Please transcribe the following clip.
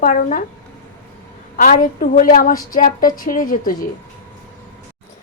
পারো না? আর একটু হলে আমার স্ট্র্যাপটা ছিঁড়ে যেত যে।